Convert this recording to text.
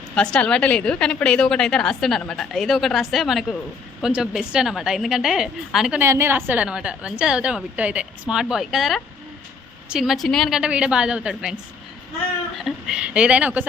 First అలవాటు లేదు, కానీ ఇప్పుడు ఏదో ఒకటి అయితే రాస్తుండ అనమాట. ఏదో ఒకటి రాస్తే మనకు కొంచెం బెస్ట్ అనమాట. ఎందుకంటే అనుకునే అన్నీ రాస్తాడు అనమాట. మంచిగా చదువుతాడు మా బిట్టు అయితే, స్మార్ట్ బాయ్ కదరా. చిన్న చిన్న కనుకంటే వీడే బాగా చదువుతాడు ఫ్రెండ్స్. ఏదైనా ఒక్కసారి.